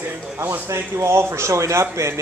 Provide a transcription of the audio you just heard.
I want to thank you all for showing up and.